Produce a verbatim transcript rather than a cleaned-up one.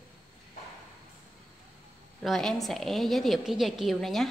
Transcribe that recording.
Rồi em sẽ giới thiệu cái dây kiều này nhé.